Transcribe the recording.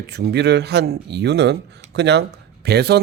준비를 한 이유는 그냥 배선.